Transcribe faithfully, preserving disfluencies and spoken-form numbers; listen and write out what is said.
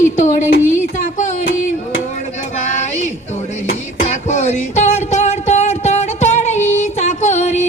तोड ही चाकोरी. तोड ग बाई, तोड ही चाकोरी. तोड तोड तोड तोड तोड ही चाकोरी.